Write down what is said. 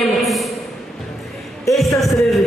Estas tres.